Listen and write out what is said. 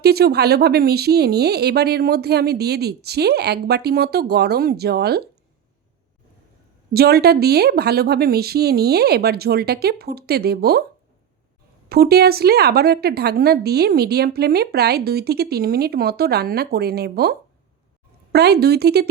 কিছু ভালোভাবে মিশিয়ে নিয়ে এবার এর মধ্যে আমি দিয়ে দিচ্ছি এক বাটি মতো গরম জল। জলটা দিয়ে ভালোভাবে মিশিয়ে নিয়ে এবার ঝোলটাকে ফুটতে দেব। ফুটে আসলে আবারও একটা ঢাকনা দিয়ে মিডিয়াম ফ্লেমে প্রায় 2 থেকে 3 মিনিট মতো রান্না করে নেব। প্রায় 2 থেকে